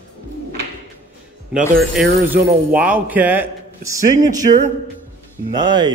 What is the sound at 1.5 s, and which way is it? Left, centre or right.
Speech, centre.